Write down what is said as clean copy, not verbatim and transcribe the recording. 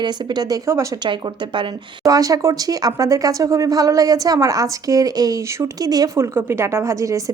রেসিপিটা দেখেও বাসায় ট্রাই করতে পারেন। তো আশা করছি আপনাদের কাছেও খুবই ভালো লেগেছে আমার আজকের এই শুটকি দিয়ে ফুলকপি ডাটা ভাজি রেসিপি।